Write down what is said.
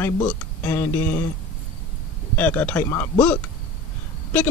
My book, and then after I type my book,